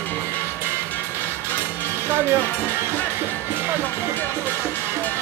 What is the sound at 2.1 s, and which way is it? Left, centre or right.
Speech, right.